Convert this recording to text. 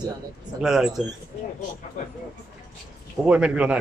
Gledajte. Ovo je meni bilo.